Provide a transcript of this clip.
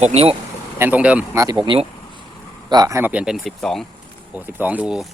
6 นิ้วแฮนด์ทรงเดิมมา 16 นิ้ว ก็ให้มาเปลี่ยนเป็น 12โอ้12 ดู